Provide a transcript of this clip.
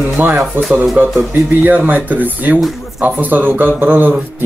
În mai a fost adăugată Bibi, iar mai târziu a fost adăugat brawlerul.